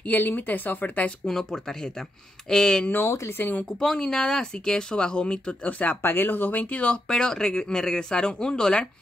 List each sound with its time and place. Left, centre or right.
0.0 s speech: left
1.2 s speech: centre
3.3 s speech: left
3.8 s speech: centre; by 5.9 s left
6.0 s speech: left
7.1 s speech: centre